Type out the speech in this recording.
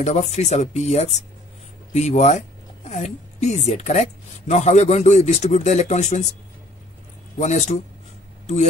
Made up of three sub px, py and pz, correct? Now how we are going to distribute the electron, students? 1s2, 2s.